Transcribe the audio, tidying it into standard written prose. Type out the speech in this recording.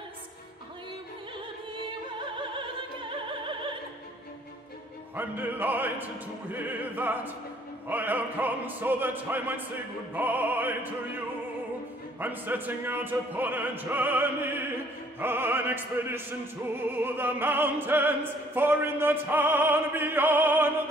I will be well again. I'm delighted to hear that. I have come so that I might say goodbye to you. I'm setting out upon a journey, an expedition to the mountains, for in the town beyond.